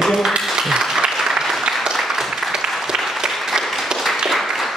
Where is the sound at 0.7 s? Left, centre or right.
Centre.